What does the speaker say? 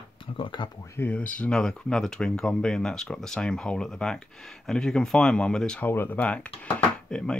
I've got a couple here. This is another Twin Combi, and that's got the same hole at the back. And if you can find one with this hole at the back, it may